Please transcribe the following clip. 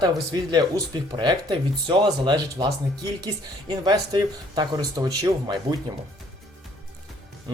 Висвітлює успіх проекту, від цього залежить власне кількість інвесторів та користувачів в майбутньому.